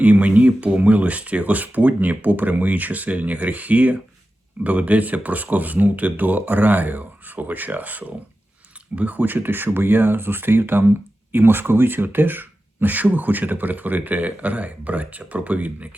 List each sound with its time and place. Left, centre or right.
0.0 s speech: right